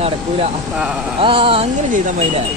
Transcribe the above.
നടക്കൂല. ആ, അങ്ങനെ ചെയ്താൽ മതിയില്ലേ?